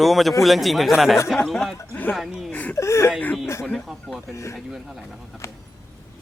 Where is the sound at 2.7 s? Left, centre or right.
Left.